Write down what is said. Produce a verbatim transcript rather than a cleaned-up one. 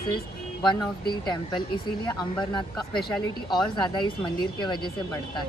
Is one of the temple, इसीलिए अंबरनाथ का speciality और ज़्यादा इस मंदिर के वजह से बढ़ता है।